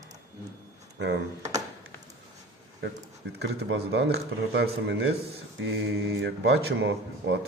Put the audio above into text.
Як відкрити базу даних, прогортаємо самий низ, і, як бачимо, от.